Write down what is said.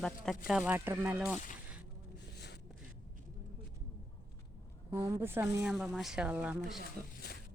ബത്തക്ക, water melon. നോമ്പ് സമയമാകുമ്പോൾ മാഷാ അല്ലാ, മാഷാ.